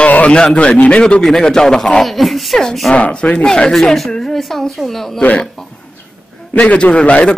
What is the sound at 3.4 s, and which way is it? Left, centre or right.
Speech, centre.